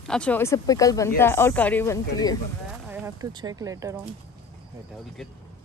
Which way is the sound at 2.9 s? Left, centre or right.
Centre.